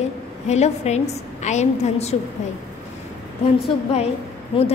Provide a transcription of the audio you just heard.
Hello friends, I am Dhansukhbhai. Dhansukhbhai, હું.